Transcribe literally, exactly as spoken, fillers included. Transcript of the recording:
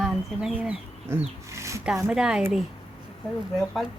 านใช่ไหมแม่ อืม กะไม่ได้ดิ สรุปแล้วปั้น